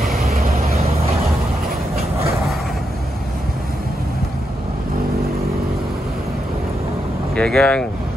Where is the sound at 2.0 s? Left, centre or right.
Centre.